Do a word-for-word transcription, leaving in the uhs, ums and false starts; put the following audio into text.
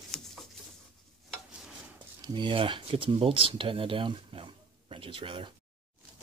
Let me uh, get some bolts and tighten that down. No, wrenches rather.